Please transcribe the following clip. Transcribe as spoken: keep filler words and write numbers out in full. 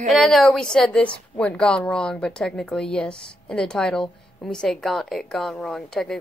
And I know we said this went gone wrong, but technically, yes. In the title, when we say gone, it gone wrong, technically.